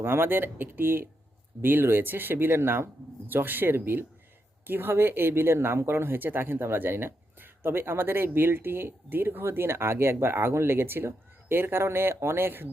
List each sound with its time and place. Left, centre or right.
0.0 s speech: right